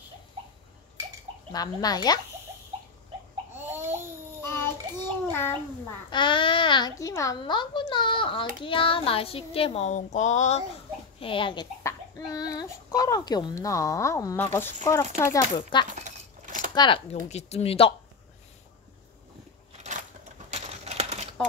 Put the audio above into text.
맘마야? 애기 맘마. 아, 아기 맘마구나. 아기야, 맛있게 먹어. 해야겠다. 숟가락이 없나? 엄마가 숟가락 찾아볼까? 숟가락 여기 있습니다.